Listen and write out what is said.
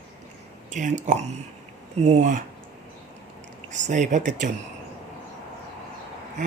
แกงอ่อมงัว ใส่ผักกระจน